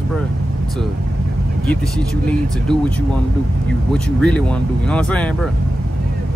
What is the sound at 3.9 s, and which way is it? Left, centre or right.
Speech, centre.